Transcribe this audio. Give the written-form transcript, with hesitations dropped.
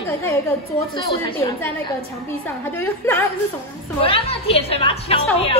他有一个桌子是连在那个墙壁上，他就用拿的是什么什么？我要那个铁锤把它敲掉。